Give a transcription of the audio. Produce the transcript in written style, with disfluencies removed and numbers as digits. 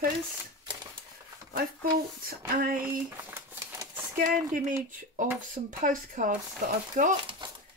I've bought a scanned image of some postcards that I've got.